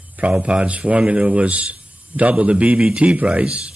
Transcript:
Prabhupada's formula was double the BBT price.